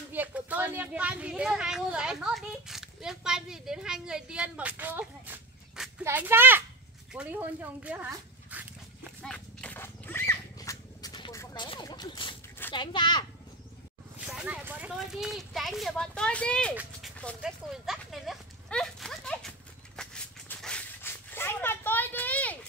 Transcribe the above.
Việc của tôi liên quan gì đến hai người? Nốt đi. Liên quan gì đến hai người điên bảo cô? Tránh ra. Cô ly hôn chồng chưa hả? Này. Còn con bé này đấy. Tránh ra. Tránh để bọn tôi đi, tránh để bọn tôi đi. Còn cái cùi rách này nữa. Tránh bọn tôi đi.